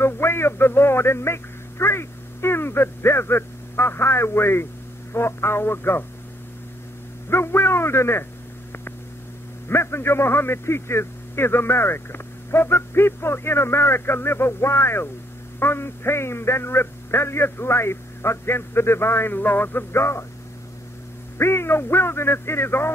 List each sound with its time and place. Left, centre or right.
0.0 s a sound: left
5.1 s a man's voice: left
7.2 s a man's voice: left
9.7 s a man's voice: left
21.4 s a man's voice: left